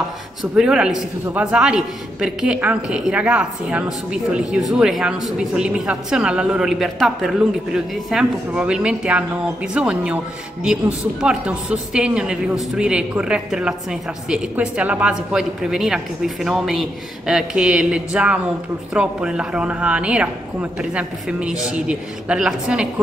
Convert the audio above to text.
Superiore all'Istituto Vasari, perché anche i ragazzi che hanno subito le chiusure, che hanno subito limitazione alla loro libertà per lunghi periodi di tempo, probabilmente hanno bisogno di un supporto e un sostegno nel ricostruire corrette relazioni tra sé, e questo è alla base poi di prevenire anche quei fenomeni che leggiamo purtroppo nella cronaca nera, come per esempio i femminicidi. La relazione